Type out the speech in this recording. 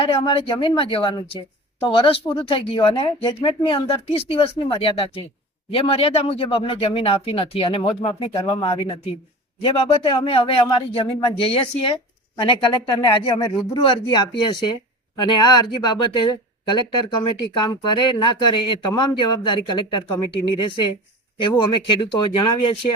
ત્યારે અમારે જમીનમાં જવાનું છે તો વરસ પૂરું થઈ ગયું અને જજમેન્ટની અંદર 30 દિવસની મર્યાદા છે, જે મર્યાદા મુજબ અમને જમીન આપી નથી અને મોજ માપણી કરવામાં આવી નથી. જે બાબતે અમે હવે અમારી જમીનમાં જઈએ છીએ અને કલેક્ટરને આજે અમે રૂબરૂ અરજી આપીએ છીએ અને આ અરજી બાબતે કલેક્ટર કમિટી કામ કરે ના કરે એ તમામ જવાબદારી કલેક્ટર કમિટીની રહેશે એવું અમે ખેડૂતો જણાવીએ છીએ.